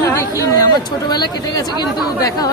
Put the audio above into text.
দেখিনি, আমার ছোটবেলা কেটে গেছে, কিন্তু দেখা।